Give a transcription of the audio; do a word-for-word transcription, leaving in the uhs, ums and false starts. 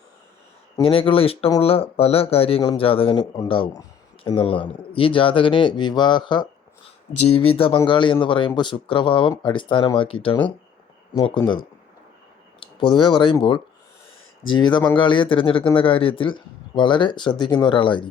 ഇങ്ങനെയൊക്കെയുള്ള ഇഷ്ടമുള്ള പല കാര്യങ്ങളും ജാതകന് ഉണ്ടാവും എന്നുള്ളതാണ്. ഈ ജാതകന് വിവാഹ ജീവിത പങ്കാളി എന്ന് പറയുമ്പോൾ ശുക്രഭാവം അടിസ്ഥാനമാക്കിയിട്ടാണ് നോക്കുന്നത്. പൊതുവെ പറയുമ്പോൾ ജീവിത പങ്കാളിയെ തിരഞ്ഞെടുക്കുന്ന കാര്യത്തിൽ വളരെ ശ്രദ്ധിക്കുന്ന ഒരാളായിരിക്കും.